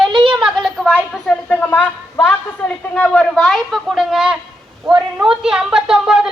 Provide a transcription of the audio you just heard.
எளிய மகளுக்கு வாய்ப்பு செலுத்துங்கம்மா, வாக்கு செலுத்துங்க, ஒரு வாய்ப்பு கொடுங்க. ஒரு 159.